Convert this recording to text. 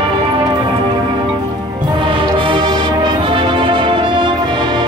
(no speech)